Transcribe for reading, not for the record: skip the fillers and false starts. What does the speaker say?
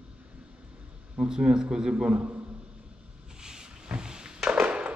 Mulțumesc, o zi bună!